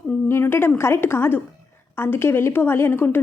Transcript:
నేనుండటం correct కాదు. అందుకే వెళ్ళిపోవాలి అనుకుంటున్నాను.